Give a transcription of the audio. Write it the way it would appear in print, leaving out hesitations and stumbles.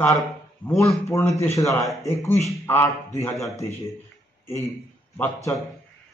তার মূল পরিণতি এসে দাঁড়ায় 21/8/2023-এ। এই বাচ্চা।